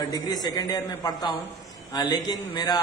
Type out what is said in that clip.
Degree second year में पढ़ता हूँ, लेकिन मेरा।